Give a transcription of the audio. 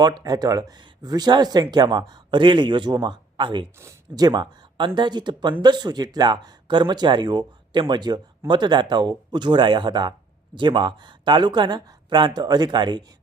હેઠળ વિશાળ સંખ્યામાં રેલી યોજવામાં આવી, જેમાં અંદાજિત 1500 જેટલા કર્મચારીઓ તેમજ મતદાતાઓ જોડાયા હતા. જેમાં તાલુકાના પ્રાંત અધિકારી.